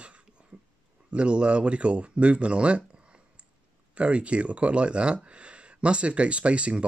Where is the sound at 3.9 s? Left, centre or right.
Right.